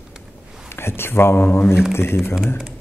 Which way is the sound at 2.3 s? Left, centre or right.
Centre.